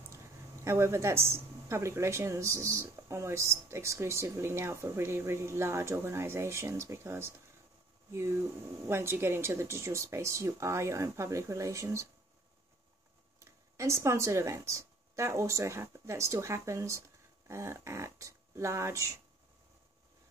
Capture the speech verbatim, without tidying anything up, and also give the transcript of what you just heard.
However, that's public relations is almost exclusively now for really, really large organizations, because you once you get into the digital space, you are your own public relations. And sponsored events. That also hap- that still happens uh, at large